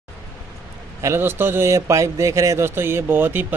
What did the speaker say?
hello दोस्तों, जो ये पाइप देख रहे हैं दोस्तों, ये बहुत ही